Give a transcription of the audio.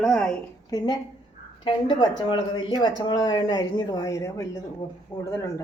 ആയി. പിന്നെ 2 പച്ചമുളക്, വലിയ പച്ചമുളകായതുകൊണ്ട് അരിഞ്ഞിടുവാ, ഇത് വലുത് കൂടുതലുണ്ട്.